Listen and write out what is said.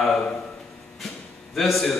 This is